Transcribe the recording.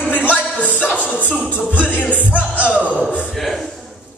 We like the substitute to put in front of. Yes.